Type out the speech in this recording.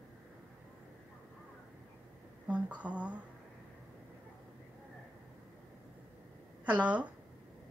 One call. Hello?